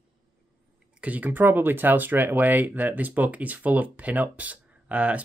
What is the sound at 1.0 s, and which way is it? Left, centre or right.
Speech, right.